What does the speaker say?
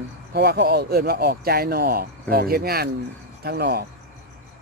เพราะว่าเขาออกเอิ้นว่าออกจ่ายนอก ออกเฮ็ดงานทางนอก